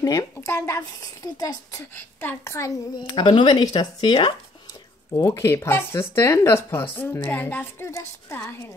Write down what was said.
Nehmen? Dann darfst du das da dran legen. Aber nur, wenn ich das ziehe? Okay, passt es denn? Das passt nicht. Dann darfst du das dahin.